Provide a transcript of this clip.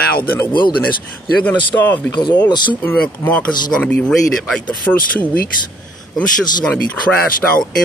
In the wilderness, you're gonna starve because all the supermarkets is gonna be raided. Like the first 2 weeks, them shits is gonna be crashed out.